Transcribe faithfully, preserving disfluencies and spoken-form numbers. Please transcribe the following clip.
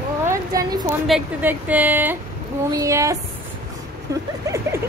ওর জানি ফোন দেখতে দেখতে ঘুমিয়ে।